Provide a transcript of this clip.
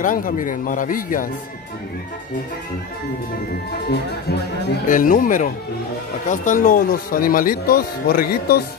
Granja, miren, maravillas. El número. Acá están los animalitos, borreguitos.